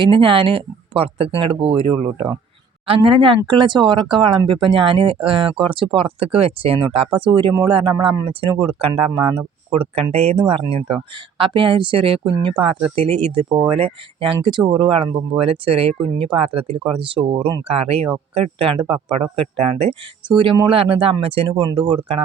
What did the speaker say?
പിന്നെ ഞാൻ പുറത്തേക്ക് ഇങ്ങോട്ട് പോരുള്ളൂ കേട്ടോ. അങ്ങനെ ഞങ്ങൾക്കുള്ള ചോറൊക്കെ വിളമ്പിയപ്പോൾ ഞാൻ കുറച്ച് പുറത്തേക്ക് വെച്ചേന്നു കേട്ടോ. അപ്പോൾ സൂര്യമോള് പറഞ്ഞു നമ്മൾ അമ്മച്ചന് കൊടുക്കണ്ട അമ്മാന്ന് കൊടുക്കണ്ടേന്ന് പറഞ്ഞു കേട്ടോ. അപ്പോൾ ഞാനൊരു ചെറിയ കുഞ്ഞു പാത്രത്തിൽ ഇതുപോലെ ഞങ്ങൾക്ക് ചോറ് വിളമ്പും പോലെ ചെറിയ കുഞ്ഞു പാത്രത്തിൽ കുറച്ച് ചോറും കറിയും ഒക്കെ ഇട്ടാണ്ട് പപ്പടമൊക്കെ ഇട്ടാണ്ട് സൂര്യമോള് പറഞ്ഞത് അമ്മച്ചന് കൊണ്ട് കൊടുക്കണം.